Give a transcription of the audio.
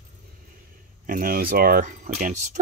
And those are, again,